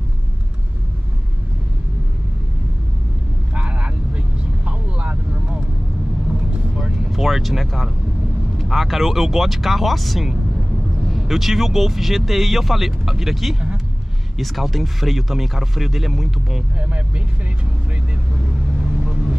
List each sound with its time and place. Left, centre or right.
3.5 s vehicle: right
6.8 s vehicle: centre
8.5 s speech: centre